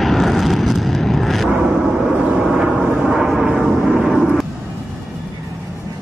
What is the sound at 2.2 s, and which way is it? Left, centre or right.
Vehicle, centre.